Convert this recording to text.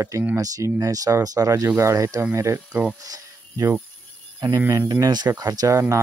Cutting machine है, सब सारा जुगाड़ है। तो मेरे को जो यानी मेंटेनेंस का खर्चा ना।